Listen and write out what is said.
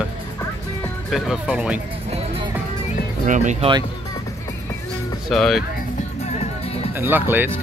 Bit of a following around me. Hi. So, and luckily it's